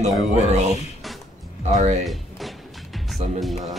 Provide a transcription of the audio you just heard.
The world. Alright. Summon.